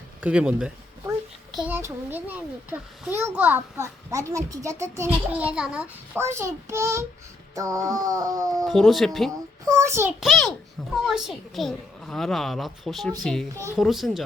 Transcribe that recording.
그게 뭔데? 그냥 전기샘이표. 그리고 아빠 마지막 디저트 티니핑에서는 포실핑 또 포로세핑? 포실핑! 포실핑. 알아 알아. 포실핑. 포로세인 줄.